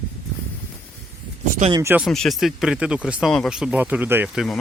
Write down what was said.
Останнім часом щастить прийти до кристалу, так що тут багато людей є в той момент.